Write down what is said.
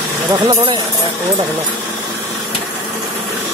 रखना थोड़ा वो रखना।